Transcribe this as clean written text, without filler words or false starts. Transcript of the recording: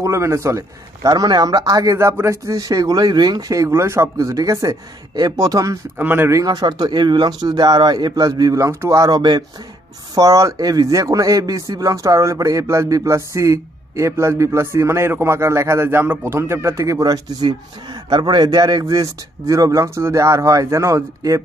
মেনে চলে। তার মানে আমরা আগে যা পড়ে আসতেছি সেইগুলোই রিং, সেইগুলোই সব কিছু, ঠিক আছে? এ প্রথম মানে রিং হওয়ার শর্ত, A B belongs to যদি আর হয়, a plus b belongs to R হবে। For all A B, যে কোনো a b c belongs to R হলে পরে a plus b plus c, a plus b plus c, মানে এরকম আকারে লেখা যায় যে আমরা প্রথম চ্যাপ্টার থেকে পড়ে আসতেছি। তারপরে there exist zero belongs to যদি আর হয়, যেন এ।